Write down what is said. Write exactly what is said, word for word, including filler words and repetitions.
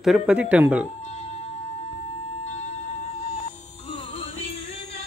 Tirupati temple.